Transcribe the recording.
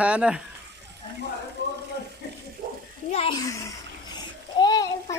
है ना।